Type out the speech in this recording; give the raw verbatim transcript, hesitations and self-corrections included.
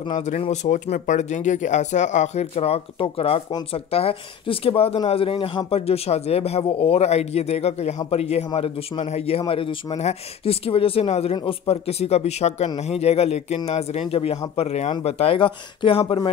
नाज़रीन वो सोच में पड़ जाएंगे कि ऐसा आखिर करा तो करा कौन सकता है। जिसके बाद नाज़रीन यहाँ पर जो शाहज़ेब है वो और आइडिया देगा कि यहाँ पर ये हमारे दुश्मन है, ये हमारे दुश्मन है, जिसकी वजह से नाज़रीन उस पर किसी का भी शक नहीं जाएगा। लेकिन नाज़रीन जब यहाँ पर रेयान बताएगा कि यहाँ पर मैं।